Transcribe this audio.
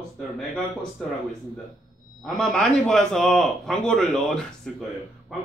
메가코스터라고 있습니다. 아마 많이 보아서 광고를 넣어놨을 거예요.